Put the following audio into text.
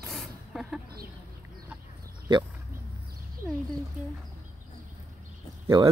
Jó. Jó,